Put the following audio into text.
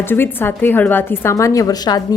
ગાજવીજ સાથે હળવાથી સામાન્ય વરસાદની.